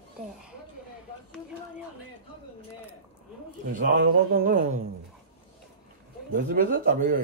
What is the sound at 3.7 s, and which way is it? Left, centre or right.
Speech, right.